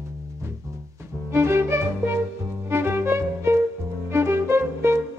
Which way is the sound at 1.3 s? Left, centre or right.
Right.